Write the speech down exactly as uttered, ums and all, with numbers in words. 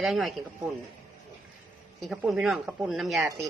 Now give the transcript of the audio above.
ได้หน่อยกินข้าวปุ้น กินข้าวปุ้นพี่น้องข้าวปุ้นน้ำยาตีน